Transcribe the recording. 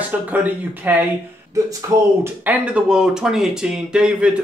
.co.uk that's called End of the World 2018, David